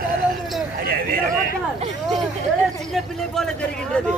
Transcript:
சின்ன பிள்ளை போல தெரிகின்றது.